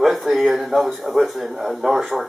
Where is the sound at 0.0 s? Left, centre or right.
Centre.